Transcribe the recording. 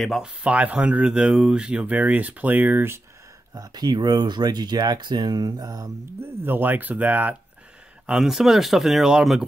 About 500 of those, you know, various players, Pete Rose, Reggie Jackson, the likes of that. Some other stuff in there, a lot of